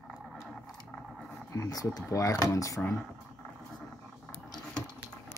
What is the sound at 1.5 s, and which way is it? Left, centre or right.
Speech, left.